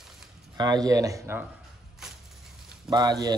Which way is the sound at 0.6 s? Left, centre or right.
Centre.